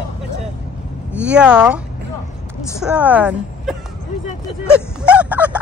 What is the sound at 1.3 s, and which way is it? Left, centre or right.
Speech, centre.